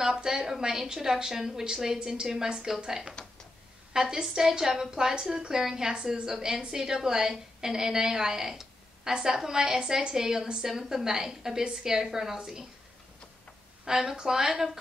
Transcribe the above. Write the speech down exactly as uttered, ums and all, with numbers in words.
Update of my introduction, which leads into my skill tape. At this stage, I've applied to the clearinghouses of N C double A and N A I A. I sat for my S A T on the seventh of May, a bit scary for an Aussie. I am a client of